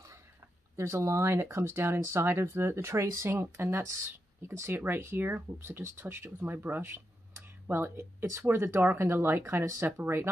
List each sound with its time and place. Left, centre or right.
0.7 s speech: right